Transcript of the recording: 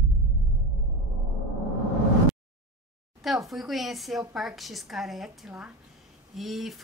Então, fui conhecer o Parque Xcaret lá e